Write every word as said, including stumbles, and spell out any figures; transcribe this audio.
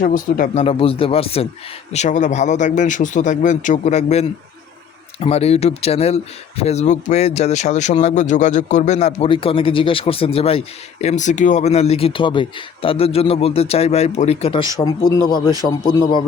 বিষয়বস্তুটা আপনারা বুঝতে পারছেন। সকলে ভালো থাকবেন, সুস্থ থাকবেন, চোখ রাখবেন আমার YouTube channel, Facebook page. যাদের সাজেশন লাগবে যোগাযোগ করবেন। আর পরীক্ষা অনেকে জিজ্ঞেস করছেন যে ভাই এমসিকিউ হবে না লিখিত হবে, তাদের জন্য বলতে চাই ভাই পরীক্ষাটা সম্পূর্ণভাবে সম্পূর্ণভাবে।